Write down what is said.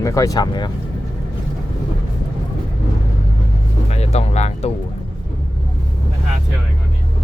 ไม่ค่อยฉ่ำเลยเนาะ น่าจะต้องล้างตู้ ได้5เที่ยวเองวันนี้